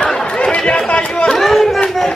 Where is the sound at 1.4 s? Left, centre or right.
Centre.